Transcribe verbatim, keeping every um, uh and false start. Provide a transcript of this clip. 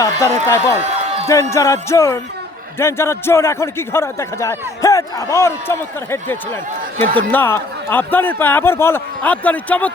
আবদারের পায়ে বল, dangerous zone, dangerous zone. এখন কি ঘর দেখা যায়, হেড, আবার চমৎকার হেড দিয়েছিলেন, কিন্তু না, আবদানের পায়ে আবার বল, আবদানি চমৎকার।